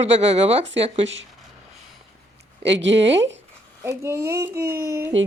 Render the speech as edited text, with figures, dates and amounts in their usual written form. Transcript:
Burada gaga bak, siyah kuş. Ege. Ege yedi.